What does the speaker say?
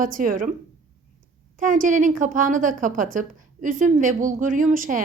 Kapatıyorum. Tencerenin kapağını da kapatıp üzüm ve bulgur yumuşayana